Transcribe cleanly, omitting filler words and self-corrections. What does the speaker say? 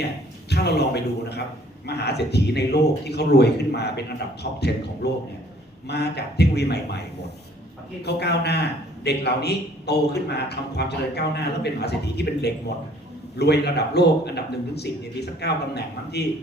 ถ้าเราลองไปดูนะครับ มหาเศรษฐีในโลกที่เขารวยขึ้นมาเป็นอันดับ top 10 ของโลกเนี่ยมาจากเทคโนโลยีใหม่ๆหมด ประเทศเขาก้าวหน้า เด็กเหล่านี้โตขึ้นมาทำความเจริญก้าวหน้า แล้วเป็นมหาเศรษฐีที่เป็นเด็กหมด รวยระดับโลกอันดับ1ถึง10เนี่ยมีสัก9ตำแหน่งมั้งที่